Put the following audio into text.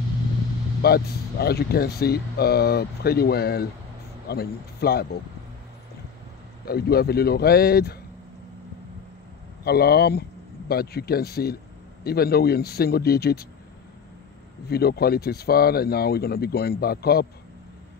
But as you can see, pretty well, I mean, flyable. We do have a little red alarm, but you can see, even though we're in single digit, video quality is fine. And now we're going to be going back up.